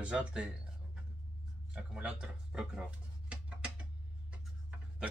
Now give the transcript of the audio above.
Заряджати акумулятор ProCraft.